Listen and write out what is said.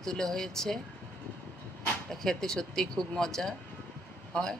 তুলে হয়েছে। এটা খেতে সত্যি খুব মজা হয়।